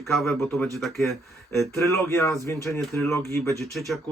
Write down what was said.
Ciekawe, bo to będzie takie trylogia, zwieńczenie trylogii, będzie trzecia.